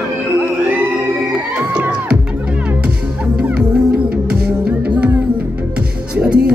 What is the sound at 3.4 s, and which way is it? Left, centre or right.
Music, centre.